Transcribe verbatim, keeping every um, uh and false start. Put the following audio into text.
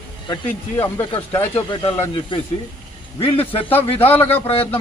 కట్టించి అంబేద్కర్ స్టాచ్యూ పెట్టాలని చెప్పేసి వీళ్ళు శత విధాలుగా ప్రయత్నం.